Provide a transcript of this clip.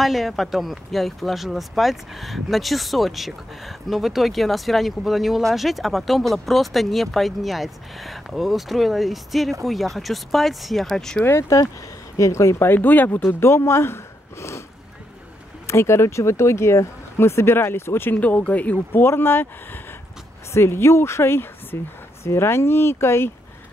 Потом я их положила спать на часочек. Но в итоге у нас Веронику было не уложить, а потом было просто не поднять. Устроила истерику: я хочу спать, я хочу это, я никуда не пойду, я буду дома. И, короче, в итоге мы собирались очень долго и упорно с Ильюшей, с Вероникой.